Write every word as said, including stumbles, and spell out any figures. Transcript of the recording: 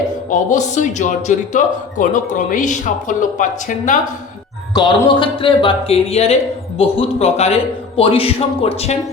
অবশ্যই জর্জরিত, কোনো ক্রমেই সাফল্য পাচ্ছেন না। কর্মক্ষেত্রে বা কেরিয়ারে বহুত প্রকারের পরিশ্রম করছেন।